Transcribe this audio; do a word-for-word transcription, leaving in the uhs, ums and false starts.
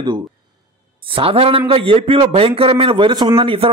సాధారణంగా ఏపీలో భయంకరమైన వైరస్ ఉందని ఇతర